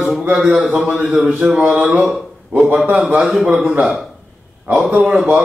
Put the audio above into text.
శుభకార్యాలకు సంబంధించిన విషయ వ్యవహారాల్లో ఓ పట్టాన్ని రాజీ పడకుండా అవతల వాడు.